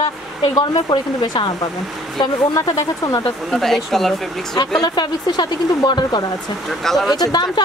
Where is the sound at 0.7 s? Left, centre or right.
Left.